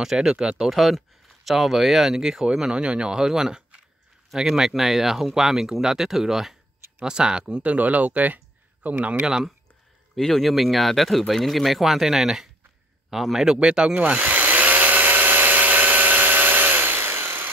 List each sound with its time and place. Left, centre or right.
0.0 s speech: centre
7.7 s speech: right
9.2 s speech: centre
10.1 s speech: centre
14.0 s drill: right